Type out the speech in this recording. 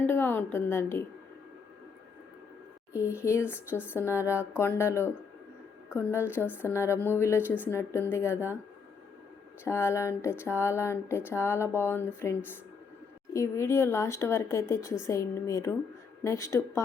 గా ఉంటుందండి. ఈ హీల్స్ చూస్తున్నారా, కొండలు కొండలు చూస్తున్నారా, మూవీలో చూసినట్టుంది కదా. చాలా అంటే చాలా అంటే చాలా బాగుంది ఫ్రెండ్స్. ఈ వీడియో లాస్ట్ వరకు అయితే చూసేయండి మీరు. నెక్స్ట్.